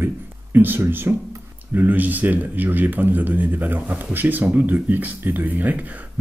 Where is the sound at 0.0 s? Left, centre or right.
Right.